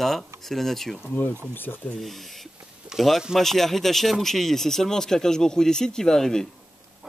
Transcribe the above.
C'est la nature. Ouais, comme certains. C'est seulement ce qu'Akadosh Baruch Hu décide qui va arriver.